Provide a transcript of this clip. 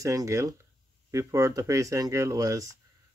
Angle before the phase angle was